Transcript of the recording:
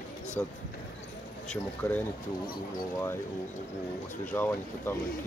Sad ćemo krenuti u osvježavanje totalno.